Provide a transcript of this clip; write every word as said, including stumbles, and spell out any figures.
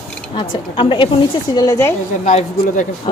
আচ্ছা, আমরা এখন নিচে সিরিয়ালে যাই। এই যে নাইফ গুলো দেখেন।